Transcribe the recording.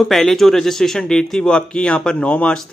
तो पहले जो रजिस्ट्रेशन डेट थी वो आपकी यहाँ पर 9 मार्च।